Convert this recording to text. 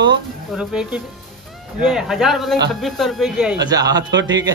रुपए की, ये 1000 पतंग 2600 रुपए की आई। अच्छा हाँ तो ठीक है।